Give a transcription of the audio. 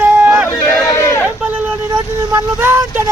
వేంపల్లిలోని road నిర్మాణాలు వెంటనే.